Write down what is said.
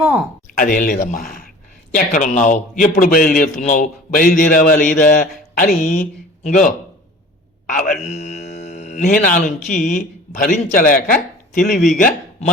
అదేం లేదమ్మా, ఎక్కడున్నావు, ఎప్పుడు బయలుదేరుతున్నావు, బయలుదేరావా లేదా అని ఇంగో అవన్నీ నా నుంచి భరించలేక తెలివిగా.